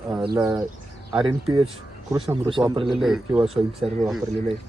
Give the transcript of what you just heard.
RNPH कृषी अमृत वापरलेलं आहे किंवा सॉईल चार्जर वापरलेलं आहे.